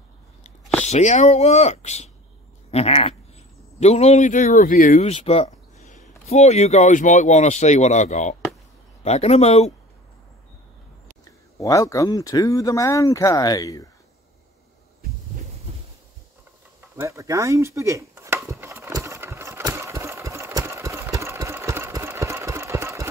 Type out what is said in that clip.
See how it works. Don't normally do reviews, but thought you guys might want to see what I got. Back in a mo. Welcome to the man cave. Let the games begin.